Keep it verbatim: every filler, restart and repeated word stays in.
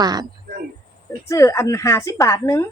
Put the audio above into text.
บาท ซื้ออันห้าสิบบาทหนึง